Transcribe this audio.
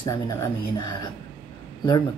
Namin ang aming hinaharap. Lord,